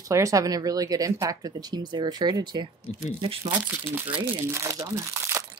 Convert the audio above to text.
Players having a really good impact with the teams they were traded to. Nick Schmaltz has been great in Arizona.